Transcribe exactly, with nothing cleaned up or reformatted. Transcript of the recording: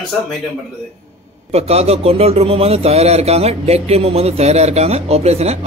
Maintain பண்றது. இப்போ cargo control ரூமும் வந்து தயாராக இருக்காங்க, டெக் டீமும் வந்து தயாராக இருக்காங்க. ஆப்ரேஷனை.